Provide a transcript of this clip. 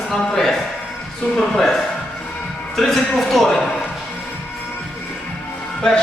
На прес. Суперпрес. 30 повторень.